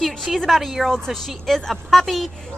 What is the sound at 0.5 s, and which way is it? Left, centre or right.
Speech, centre.